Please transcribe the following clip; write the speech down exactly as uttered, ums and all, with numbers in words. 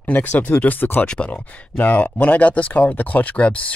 Next up to adjust the clutch pedal. Now, when I got this car, the clutch grabs